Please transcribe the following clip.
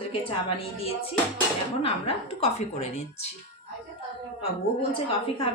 ওদেরকে চা বানিয়ে দিয়েছি, এখন আমরা একটু কফি করে নিচ্ছি। বাবুও বলছে কফি খাবে।